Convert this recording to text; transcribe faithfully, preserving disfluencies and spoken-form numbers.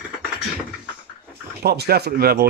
Pop's definitely level.